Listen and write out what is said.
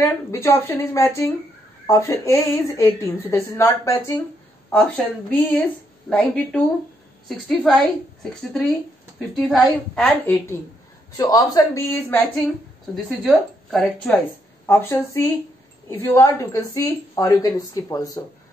Which option is matching? Option A is 18. So this is not matching. Option B is 92, 65, 63, 55 and 18. So option B is matching. So this is your correct choice. Option C, if you want, you can see or you can skip also.